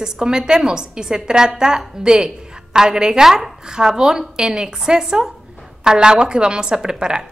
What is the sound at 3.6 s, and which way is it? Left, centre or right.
A woman's voice, centre.